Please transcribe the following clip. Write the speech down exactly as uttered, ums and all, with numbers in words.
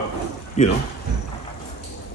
You know.